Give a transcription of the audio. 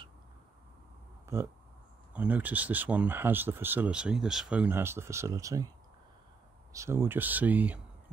But I notice this one has the facility, this phone has the facility. So we'll just see.